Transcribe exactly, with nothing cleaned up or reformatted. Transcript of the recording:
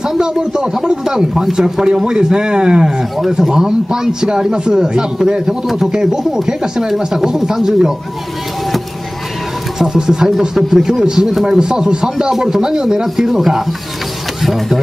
サンダーボルト、たまらずダウン。パンチやっぱり重いですね。そうですね、ワンパンチがあります。はい、さあ、ここで手元の時計ごふんを経過してまいりました。ごふんさんじゅうびょう。さあ、そしてサイドステップで距離を縮めてまいります。さあ、そしてサンダーボルト、何を狙っているのか。さあ、